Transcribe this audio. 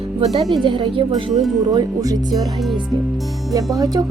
Вода відіграє важливу роль у житті організмів. Для багатьох.